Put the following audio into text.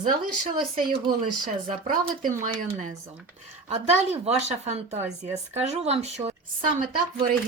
Залишилося його лише заправити майонезом. А далі ваша фантазія. Скажу вам, що саме так в оригіналі.